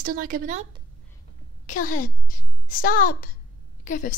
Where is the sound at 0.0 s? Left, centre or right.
Right.